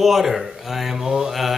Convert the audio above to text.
Water. I am.